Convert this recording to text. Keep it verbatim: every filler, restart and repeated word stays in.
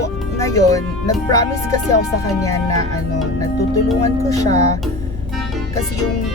Ngayon, nag-promise kasi ako sa kanya na ano, natutulungan ko siya kasi yung